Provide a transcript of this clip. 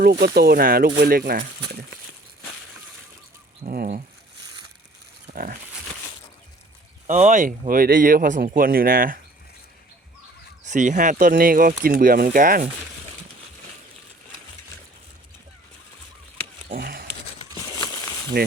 ลูกก็โตนะลูกไม่เล็กนะ อ่ะ โอ้ยเฮ้ยได้เยอะพอสมควรอยู่นะ สี่ห้าต้นนี่ก็กินเบื่อเหมือนกัน นี่